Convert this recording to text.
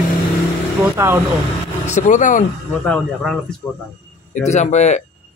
10 tahun, Om. 10 tahun? 10 tahun ya, kurang lebih 10 tahun. Itu sampai.